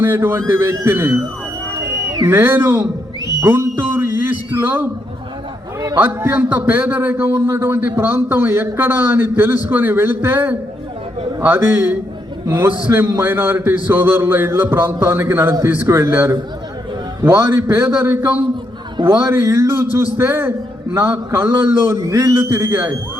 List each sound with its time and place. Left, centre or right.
0.0 s a man's voice: right
2.2 s a man's voice: right
6.0 s a man's voice: right
17.3 s a man's voice: right
22.0 s a man's voice: right